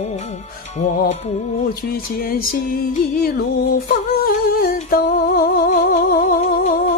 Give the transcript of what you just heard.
我不惧艰辛，一路奋斗。